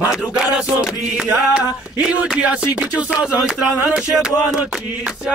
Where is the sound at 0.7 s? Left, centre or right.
Centre.